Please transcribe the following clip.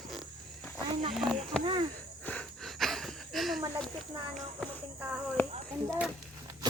Ay, naku, ayoko na. Yun, oh, malagkit na ano, kamuting kahoy. Ganda.